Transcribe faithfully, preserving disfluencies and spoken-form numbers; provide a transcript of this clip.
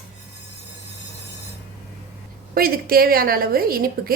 இப்போ இதுக்கு தேவையான அளவு இனிப்புக்கு.